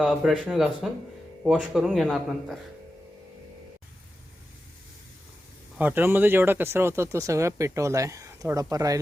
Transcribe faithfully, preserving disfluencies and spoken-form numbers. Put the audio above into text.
ब्रशनं घासून वॉश करून घेणार नंतर. हॉटेलमध्ये जेवढा कचरा होता तो सगळा पेटवला आहे, थोडाफार राहिला.